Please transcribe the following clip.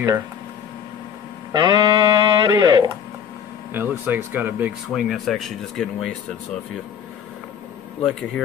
Here. Audio. And it looks like it's got a big swing that's actually just getting wasted. So if you look at here.